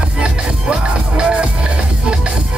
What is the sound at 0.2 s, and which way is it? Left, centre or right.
Music, right.